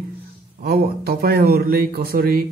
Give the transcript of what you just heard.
अब तपाईहरुले कसरी।